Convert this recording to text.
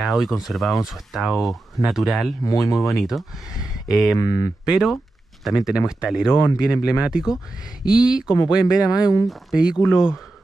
Y conservado en su estado natural, muy muy bonito. Pero también tenemos este alerón bien emblemático y, como pueden ver, además es un vehículo